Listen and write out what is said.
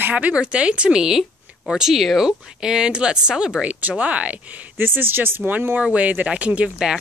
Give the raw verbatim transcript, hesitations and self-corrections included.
Happy birthday to me, or to you, and let's celebrate July. This is just one more way that I can give back.